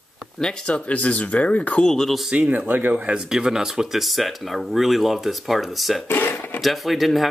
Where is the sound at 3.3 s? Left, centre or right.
Centre.